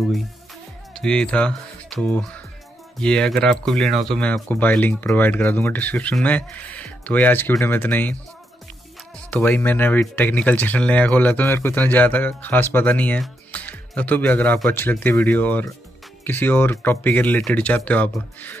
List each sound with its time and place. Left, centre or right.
0.9 s speech: centre
9.3 s speech: centre